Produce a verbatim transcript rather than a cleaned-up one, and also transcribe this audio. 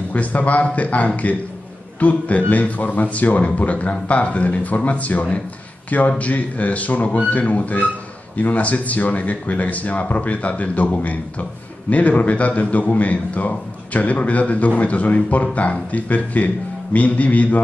In questa parte anche tutte le informazioni, oppure gran parte delle informazioni che oggi eh, sono contenute in una sezione che è quella che si chiama proprietà del documento. Nelle proprietà del documento, cioè le proprietà del documento sono importanti perché mi individuano.